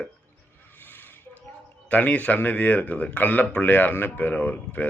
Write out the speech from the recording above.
தனி சன்னதியே இருக்குது. கள்ள பிள்ளையார்னு பேர் அவருக்கு பேர்.